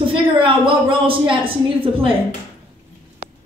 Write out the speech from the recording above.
To figure out what role she needed to play.